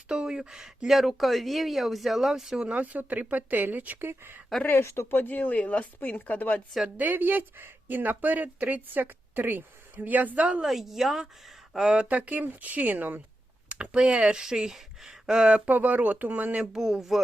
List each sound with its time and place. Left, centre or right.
0.1 s speech: centre
2.7 s speech: right
4.0 s speech: right
4.6 s speech: left
5.2 s speech: left
6.9 s speech: right
10.6 s a woman's voice: centre
11.7 s speech: centre
12.0 s speech: right
13.7 s speech: right
14.4 s speech: centre
15.5 s speech: right
16.7 s a woman's voice: centre